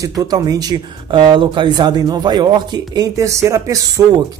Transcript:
Totalmente localizado em Nova York, em terceira pessoa.